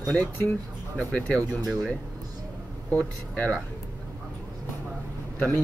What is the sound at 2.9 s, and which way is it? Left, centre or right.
Speech, left.